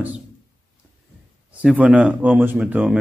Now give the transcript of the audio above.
Σύμφωνα όμως με το